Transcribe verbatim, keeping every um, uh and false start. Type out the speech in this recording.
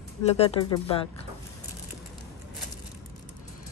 Look at her back.